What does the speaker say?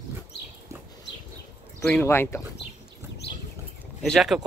Tô indo lá então. Já que eu